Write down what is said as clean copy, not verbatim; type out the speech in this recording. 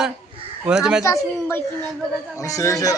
कोणाची मॅच? मुंबईची मॅच बघायला. श्रेयस.